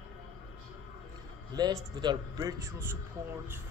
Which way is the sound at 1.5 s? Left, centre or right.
Centre.